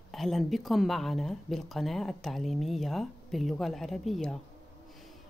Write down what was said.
أهلا بكم معنا بالقناة التعليمية باللغة العربية.